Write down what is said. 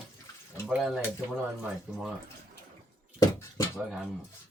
ரொம்பலாம் இல்லை, 8 முழம் வேணுமா? 8 முழம் அப்போ காணுமா?